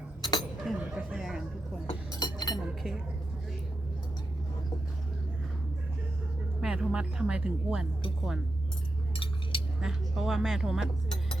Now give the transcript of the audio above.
ดื่มกาแฟกันทุกคน ขนมเค้ก แม่โทมัสทำไมถึงอ้วนทุกคน นะ เพราะว่าแม่โทมัส